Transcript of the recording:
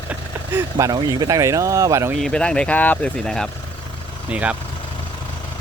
บ้านของอิงไปทางไหนเนาะบ้านของอิงไปทางไหนครับจังซี่นะครับ นี่ครับ